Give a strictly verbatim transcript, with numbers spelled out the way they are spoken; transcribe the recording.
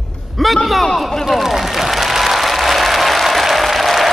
Maintenant, pour Clément.